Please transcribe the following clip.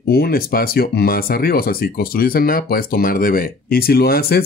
un espacio más arriba. O sea, si construyes en A, puedes tomar de B. Y si lo haces,